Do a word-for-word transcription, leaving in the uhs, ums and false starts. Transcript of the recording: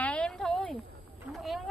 Em thôi. Em.